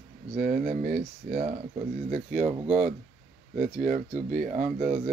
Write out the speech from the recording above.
The enemies, yeah, because it's the decree of God that we have to be under the